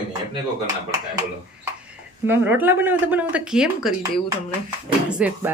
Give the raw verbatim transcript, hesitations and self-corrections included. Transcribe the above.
नहीं, अपने को करना पड़ता है, बोलो. મેમ, રોટલા બનાવતા બનાવતા કેમ કરી દેવું તમને એક્ઝેક્ટ?